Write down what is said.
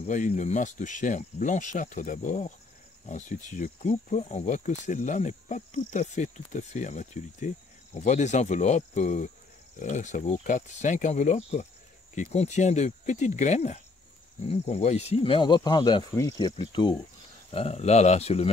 On voit une masse de chair blanchâtre d'abord. Ensuite, si je coupe, on voit que celle-là n'est pas tout à fait à maturité. On voit des enveloppes, ça vaut 4, 5 enveloppes, qui contiennent de petites graines qu'on voit ici. Mais on va prendre un fruit qui est plutôt, hein, là, sur le même.